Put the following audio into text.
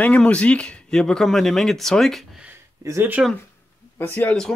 Menge Musik, hier bekommt man eine Menge Zeug. Ihr seht schon, was hier alles rum.